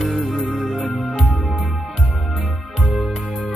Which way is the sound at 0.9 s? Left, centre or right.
Centre.